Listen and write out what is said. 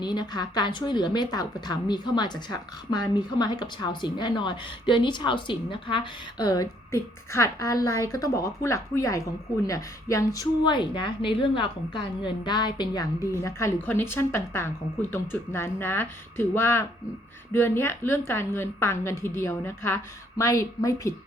นี้นะคะ การช่วยเหลือเมตตาอุปถัมภ์มีเข้ามาให้กับชาวสิงห์แน่นอน เดือนนี้ชาวสิงห์นะคะ ติดขัดอะไรก็ต้องบอกว่าผู้หลักผู้ใหญ่ของคุณเนี่ยยังช่วยนะในเรื่องราวของการเงินได้เป็นอย่างดีนะคะ หรือ connection ต่างๆ ของคุณตรงจุดนั้นนะ ถือว่า เดือนนี้เรื่องการเงินปังกันทีเดียวนะคะ ไม่ผิด